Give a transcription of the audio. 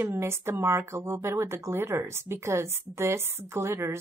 Missed the mark a little bit with the glitters because this glitters.